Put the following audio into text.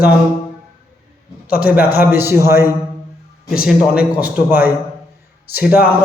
যান, তাতে ব্যথা বেশি হয়, পেশেন্ট অনেক কষ্ট পায়। সেটা আমরা।